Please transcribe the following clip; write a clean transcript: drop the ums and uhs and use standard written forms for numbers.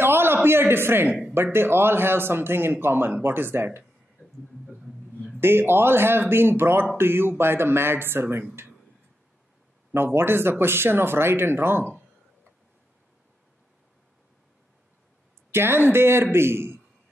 All appear different, but they all have something in common. What is that? They all have been brought to you by the mad servant. Now, what is the question of right and wrong? Can there be